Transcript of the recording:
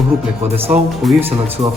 Одногрупник Владислав повівся на цю.